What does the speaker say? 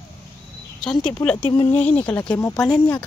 Cantik pula timunnya ini kalau kayak mau panennya.